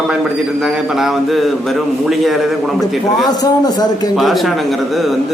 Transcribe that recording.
பயன்படுத்திட்டு இருந்தாங்க. இப்போ நான் வந்து வெறும் மூலிகையாலே தான் குணப்படுத்திட்டு இருக்கேன். பாசான சரக்கு பாஷாணங்கிறது வந்து